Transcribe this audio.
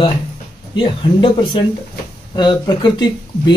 है। ये 100% प्राकृतिक।